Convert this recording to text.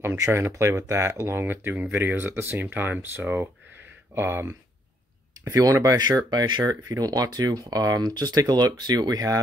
I'm trying to play with that along with doing videos at the same time. So if you want to buy a shirt, buy a shirt. If you don't want to, just take a look, see what we have.